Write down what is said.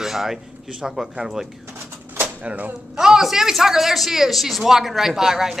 High. Can you just talk about kind of like, I don't know. Oh, Sammy Tucker, there she is. She's walking right by right